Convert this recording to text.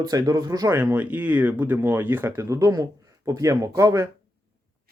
Цей дорозгружаємо і будемо їхати додому, поп'ємо кави.